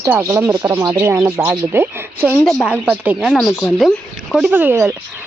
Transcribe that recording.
அகலம் இருக்கிற மாதிரியான பேக் இது. ஸோ இந்த பேக் பார்த்துட்டிங்கன்னா நமக்கு வந்து கொடி வகைகள்.